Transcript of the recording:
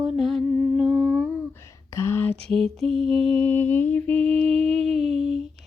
నన్ను కాచితివి.